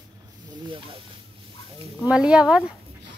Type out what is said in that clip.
Malihabad.